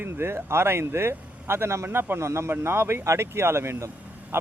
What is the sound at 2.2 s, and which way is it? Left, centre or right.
Speech, right.